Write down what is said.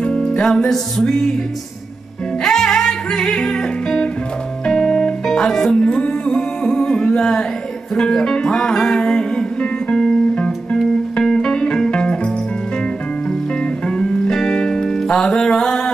Come the sweet and clear as the moonlight through the pine. Other.